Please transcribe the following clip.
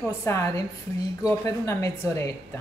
Riposare in frigo per una mezz'oretta.